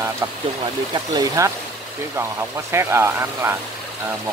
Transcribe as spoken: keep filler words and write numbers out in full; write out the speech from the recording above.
Tập trung là đi cách ly hết, chứ còn không có xét ở anh là à, một.